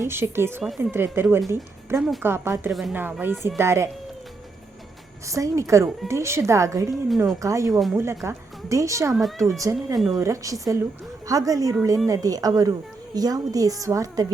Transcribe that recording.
ದೇಶಕ್ಕೆ ಸ್ವಾತಂತ್ರ್ಯ ತರುವಲ್ಲಿ ಪ್ರಮುಖ ಪಾತ್ರವನ್ನು ವಹಿಸಿದ್ದಾರೆ. ಸೈನಿಕರು ದೇಶದ ಗಡಿಯನ್ನು ಕಾಯುವ ಮೂಲಕ ದೇಶ ಮತ್ತು ಜನರನ್ನು ರಕ್ಷಿಸಲು ಹಗಲಿರುಳೆನ್ನದೆ ಅವರು ಯಾವುದೇ ಸ್ವಾರ್ಥವಿಲ್ಲದೆ.